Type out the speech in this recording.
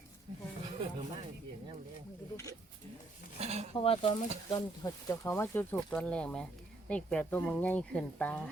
เพราะว่าตอนเจ้าเขามาจุดธูปตอนแรกแหมเลข 8 ตัวมันใหญ่ขึ้นตา